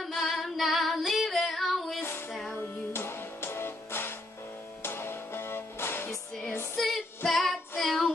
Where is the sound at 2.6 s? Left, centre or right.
Left.